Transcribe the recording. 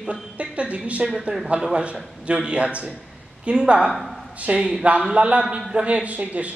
প্রত্যেকটা জিনিসের ভেতরে ভালোবাসা জড়িয়ে আছে। কিংবা সেই রামলালা বিগ্রহের সেই যে